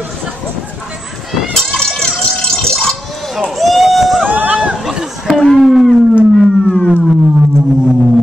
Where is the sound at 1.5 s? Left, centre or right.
Centre.